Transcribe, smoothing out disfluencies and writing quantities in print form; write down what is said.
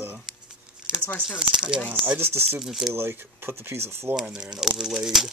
That's why I said it was cut nice. I just assumed that they like put the piece of floor in there and overlaid.